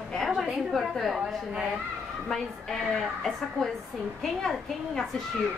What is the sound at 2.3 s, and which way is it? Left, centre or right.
A woman's voice, centre.